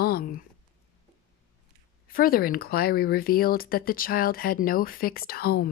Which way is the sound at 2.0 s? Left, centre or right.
Left.